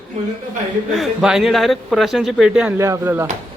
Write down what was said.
भाईने direct प्रशांतची पेटी आणली आपल्याला.